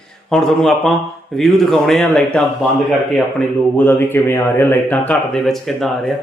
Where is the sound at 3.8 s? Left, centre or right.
Centre.